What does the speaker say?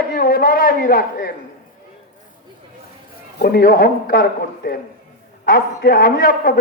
ওনারাই রাখেন। উনি অহংকার করতেন। আজকে আমি আপনাদের।